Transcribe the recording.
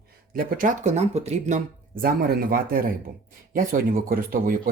Для початку нам потрібно замаринувати рибу. Я сьогодні використовую